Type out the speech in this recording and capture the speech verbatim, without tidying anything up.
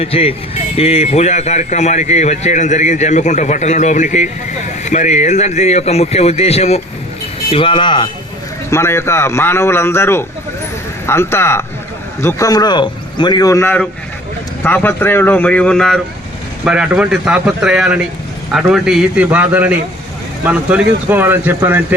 నుంచి ఈ పూజా కార్యక్రమానికి వచ్చేయడం జరిగింది జమ్మికుంట పట్టణంలోనికి. మరి ఏంటంటే దీని యొక్క ముఖ్య ఉద్దేశము, ఇవాళ మన యొక్క మానవులందరూ అంతా దుఃఖంలో మునిగి ఉన్నారు, తాపత్రయంలో మునిగి ఉన్నారు. మరి అటువంటి తాపత్రయాలని, అటువంటి ఈతి బాధలని మనం తొలగించుకోవాలని చెప్పానంటే.